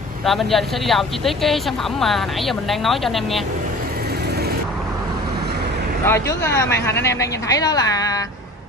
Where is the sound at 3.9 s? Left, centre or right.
Right.